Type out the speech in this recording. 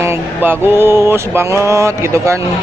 bagus banget gitu kan.